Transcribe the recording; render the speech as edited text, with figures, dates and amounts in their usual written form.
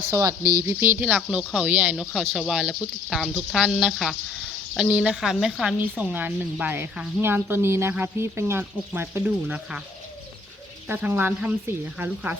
สวัสดีพี่ๆที่รักนกเขาใหญ่นกเขาชวาและผู้ติดตามทุกท่านนะคะ วันนี้นะคะแม่ค้ามีส่งงานหนึ่งใบค่ะ งานตัวนี้นะคะ พี่เป็นงานอกไม้ประดู่นะคะ แต่ทางร้านทำสีนะคะ ลูกค้า